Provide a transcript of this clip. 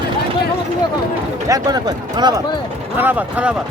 একবার একবার খারাপ খারাপ খারাপ।